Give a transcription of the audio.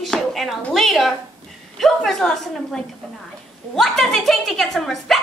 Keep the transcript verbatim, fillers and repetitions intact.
Shoe and a leader who offers less in the blink of an eye. What does it take to get some respect?